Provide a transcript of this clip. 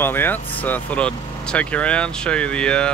Finally out, so I thought I'd take you around, show you the